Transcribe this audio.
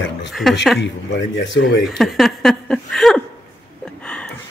Fa schifo, non vale niente, è solo vecchio.